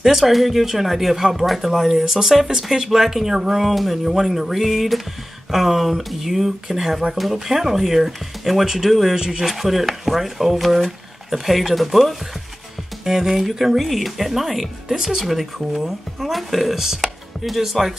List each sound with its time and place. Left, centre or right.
0.0 s speech: centre
1.4 s speech: centre
1.7 s speech: centre
3.7 s speech: centre
9.1 s speech: right
9.4 s speech: centre
13.0 s speech: centre